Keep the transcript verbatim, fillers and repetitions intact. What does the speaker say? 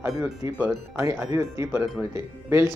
अभिव्यक्ती परत आणि अभिव्यक्ती परत मिळते. बेल्स.